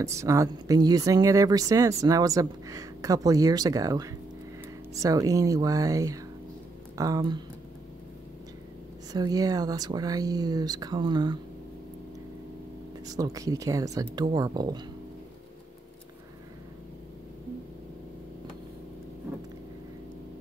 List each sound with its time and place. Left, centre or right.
0.0 s speech: centre
9.1 s speech: centre
13.0 s speech: centre